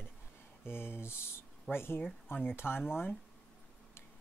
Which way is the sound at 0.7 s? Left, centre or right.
Left.